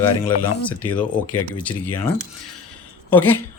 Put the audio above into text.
കാര്യങ്ങളെല്ലാം സെറ്റ് ചെയ്ത് ഓക്കെ ആക്കി വെച്ചിരിക്കുകയാണ്. ഓക്കെ.